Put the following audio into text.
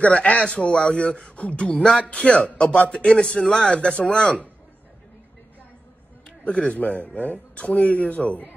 Got an asshole out here who do not care about the innocent lives that's around him. Look at this man, man. 28 years old.